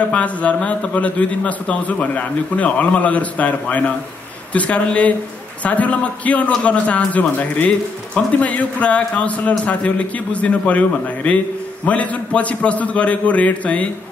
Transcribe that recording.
5000मा तपाईँलाई 2 दिनमा सुताउँछु भनेर हामीले कुनै हलमा लगेर सुताएर भएन। त्यस कारणले साथीहरूलाई म के अनुरोध गर्न चाहन्छु भन्दाखेरि कम्तीमा यो कुरा काउन्सिलर साथीहरूले के बुझिदिनु पर्यो भन्दाखेरि मैले जुन पछि प्रस्तुत गरेको रेट चाहिँ।